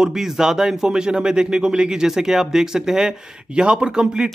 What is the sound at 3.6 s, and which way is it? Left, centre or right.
Speech, right.